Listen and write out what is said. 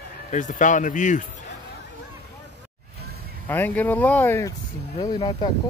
There's the Fountain of Youth. I ain't gonna lie, it's really not that cold.